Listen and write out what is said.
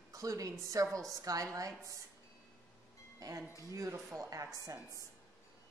Including several skylights and beautiful accents.